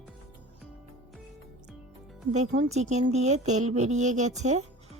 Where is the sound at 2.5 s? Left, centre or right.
Right.